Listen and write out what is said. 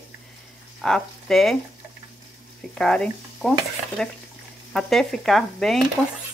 Até ficar bem